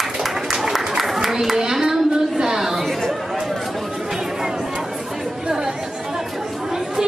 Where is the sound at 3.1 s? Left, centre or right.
Centre.